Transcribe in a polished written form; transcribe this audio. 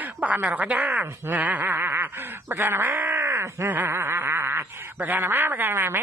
Baka meron ka dyan. Baka naman. Baka naman, baka naman.